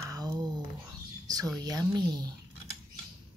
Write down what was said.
Wow, so yummy.